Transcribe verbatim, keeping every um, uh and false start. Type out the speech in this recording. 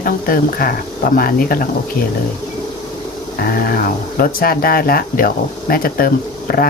ต้องเติมค่ะ ประมาณนี้กำลังโอเคเลย อ้าว รสชาติได้แล้ว เดี๋ยวแม่จะเติมปลา